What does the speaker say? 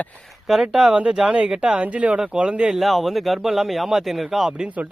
கரெக்டா வந்து ஜானகி கிட்ட அஞ்சலியோட குழந்தையே இல்லை, அவ வந்து கர்ப்பம் இல்லாம ஏமாத்தின்னு இருக்கா அப்படின்னு சொல்லிட்டு.